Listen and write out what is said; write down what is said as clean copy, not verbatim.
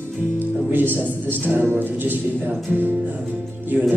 And we just ask that this time, Lord, would just be about you and